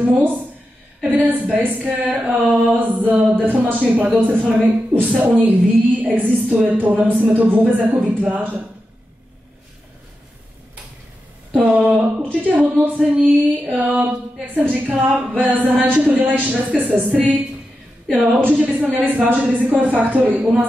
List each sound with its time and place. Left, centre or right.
0.0 s speech: right
11.6 s speech: right